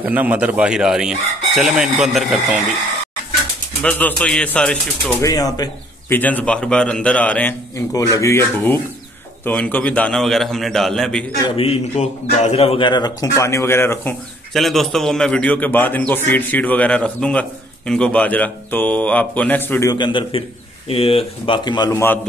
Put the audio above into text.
करना, मदर बाहर आ रही हैं। चले मैं इनको अंदर करता हूँ अभी। बस दोस्तों ये सारे शिफ्ट हो गए यहाँ पे, पिजन्स बाहर बाहर अंदर आ रहे हैं, इनको लगी हुई है भूख, तो इनको भी दाना वगैरह हमने डालना है अभी। अभी इनको बाजरा वगैरह रखूं, पानी वगैरह रखूं। चलें दोस्तों वो मैं वीडियो के बाद इनको फीड शीड वगैरह रख दूंगा, इनको बाजरा, तो आपको नेक्स्ट वीडियो के अंदर फिर ये बाकी मालूमात।